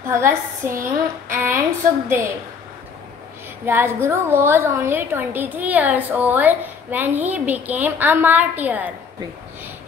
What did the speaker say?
Bhagat Singh and Sukhdev. Rajguru was only 23 years old when he became a martyr.